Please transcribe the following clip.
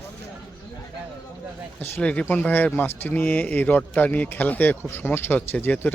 আসলে রিপন ভাইয়ের মাছটি নিয়ে এই রডটা নিয়ে খেলাতে খুব সমস্যা হচ্ছে, যেহেতু।